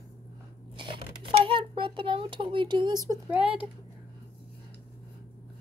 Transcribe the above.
If I had red, then I would totally do this with red.